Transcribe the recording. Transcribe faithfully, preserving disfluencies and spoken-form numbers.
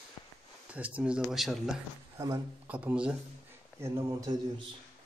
Testimiz de başarılı. Hemen kapımızı yerine monte ediyoruz.